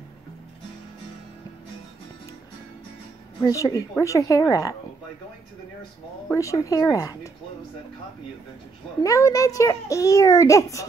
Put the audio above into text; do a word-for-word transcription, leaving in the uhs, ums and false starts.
Where's your, where's your hair at? Where's your hair at? No, that's your ear. That's